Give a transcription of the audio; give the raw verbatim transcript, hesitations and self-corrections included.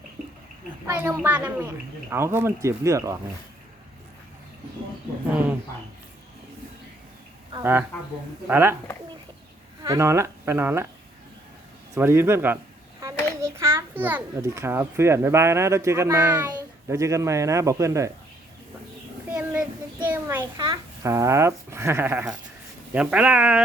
ไปโรงพยาบาลทำไมอะ เอาก็มันเจ็บเลือดออกไง อืม ไป ไปละ ไปนอนละ ไปนอนละ สวัสดีเพื่อนๆก่อน สวัสดีครับเพื่อน สวัสดีครับเพื่อน บ๊ายบายนะเดี๋ยวเจอกันใหม่ บ๊ายบาย เดี๋ยวเจอกันใหม่นะ บอกเพื่อนด้วย เพื่อนเราจะเจอใหม่คะ ครับ ยังไปละ